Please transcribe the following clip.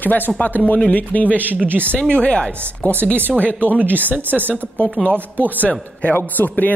Tivesse um patrimônio líquido investido de 100 mil reais, conseguisse um retorno de 160,9%. É algo surpreendente.